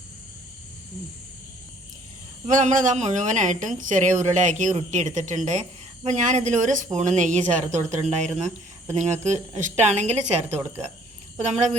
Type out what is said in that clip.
അപ്പോൾ നമ്മളതാ മുഴുവനായിട്ടും ചെറിയ ഉരുളയാക്കി ഉരുട്ടിയെടുത്തിട്ടുണ്ട്. അപ്പോൾ ഞാനിതിലൊരു സ്പൂണ് നെയ്യ് ചേർത്ത് കൊടുത്തിട്ടുണ്ടായിരുന്നു. അപ്പോൾ നിങ്ങൾക്ക് ഇഷ്ടമാണെങ്കിൽ ചേർത്ത് കൊടുക്കുക. അപ്പോൾ നമ്മുടെ